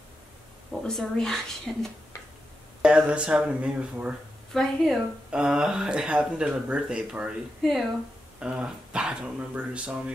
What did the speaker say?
What was their reaction? Yeah, that's happened to me before. By who? It happened at a birthday party. Who? I don't remember who saw me.